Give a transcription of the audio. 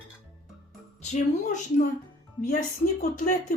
Чи можна м'ясні котлети?